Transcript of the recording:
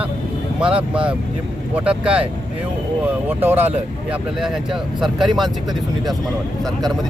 मला म्हणजे पोटात काय ते ओटावर आलं, हे आपल्याला ह्यांच्या सरकारी मानसिकता दिसून येते असं मला वाटतं. सरकारमध्ये.